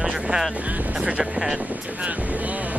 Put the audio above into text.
I'm in Japan. I'm from Japan. Japan. Oh.